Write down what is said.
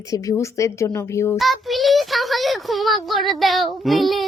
ভিউজের জন্য views. Please আমাকে ক্ষমা করে দাও, প্লিজ।